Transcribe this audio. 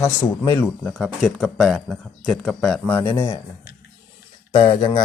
ถ้าสูตรไม่หลุดนะครับ7กับ8นะครับ7กับ8มาแน่ๆนะครับ แต่ยังไง